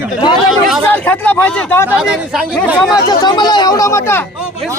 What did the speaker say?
दादांनी विचार घेतला पाहिजे. दादांनी समाजाचा मला एवढा मोठा.